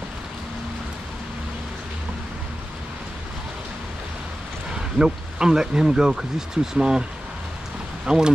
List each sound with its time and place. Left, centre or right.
4.7 s speech: centre